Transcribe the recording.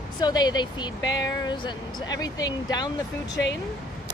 So they feed bears and everything down the food chain.